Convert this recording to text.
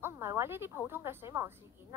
我唔係話呢啲普通嘅死亡事件。